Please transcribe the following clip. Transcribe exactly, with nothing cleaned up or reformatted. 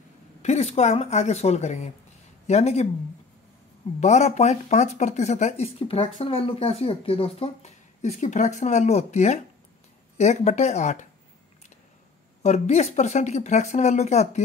फिर इसको हम आगे सोल्व करेंगे, यानी कि बारह पॉइंट पाँच प्रतिशत है, इसकी फ्रैक्शन वैल्यू कैसी होती है दोस्तों, इसकी फ्रैक्शन वैल्यू होती है एक बटे आठ। और बीस परसेंट की फ्रैक्शन वैल्यू क्या होती है?